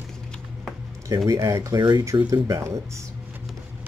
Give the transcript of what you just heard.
Can we add clarity, truth, and balance?